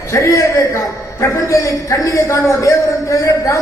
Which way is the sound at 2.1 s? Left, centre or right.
Left.